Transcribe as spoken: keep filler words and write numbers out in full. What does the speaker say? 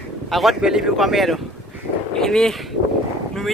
আগত valley view পামেই আৰু এইখিনি।